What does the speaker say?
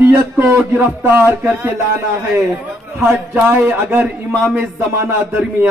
को गिरफ्तार करके लाना है। हट जाए अगर इमाम ज़माना दरमियान।